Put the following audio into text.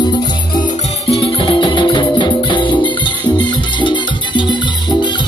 (no speech)